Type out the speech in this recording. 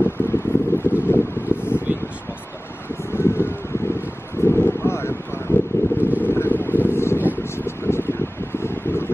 スイングしますか。まあやっぱこれも7、8、9。